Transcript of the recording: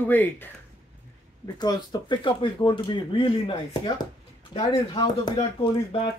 Wait, because the pickup is going to be really nice. Yeah, that is how the Virat Kohli's bat.